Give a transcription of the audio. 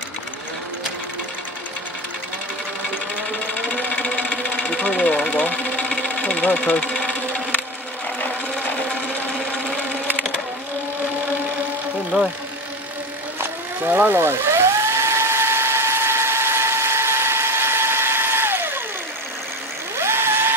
你推你我講，推唔推？推，推唔推？淨係拉落嚟。